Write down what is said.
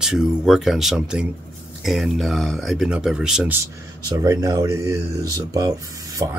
to work on something, and I've been up ever since. So right now it is about 5.